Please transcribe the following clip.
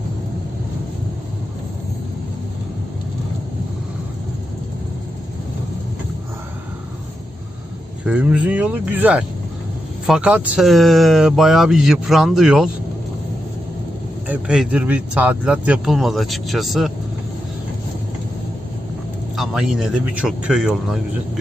Köyümüzün yolu güzel. Fakat bayağı bir yıprandı yol. Epeydir bir tadilat yapılmadı açıkçası. Ama yine de birçok köy yoluna